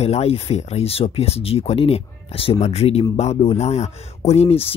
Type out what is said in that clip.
Khelaifi, rais wa PSG, kwa nini asiwe Madrid mbabe Ulaya? Kwa nini?